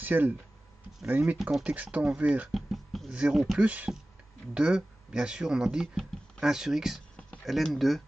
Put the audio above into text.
La limite quand x tend vers 0 plus de, bien sûr, on a dit 1 sur x ln de.